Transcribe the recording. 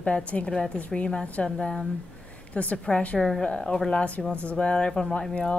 About thinking about this rematch and just the pressure over the last few months as well. Everyone writing me off.